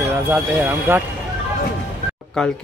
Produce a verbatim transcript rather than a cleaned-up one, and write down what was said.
जाते हैं रामघाट। কালকে।